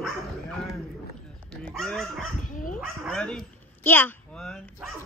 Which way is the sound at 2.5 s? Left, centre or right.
Left.